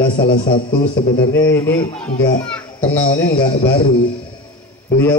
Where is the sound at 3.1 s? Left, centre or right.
Left.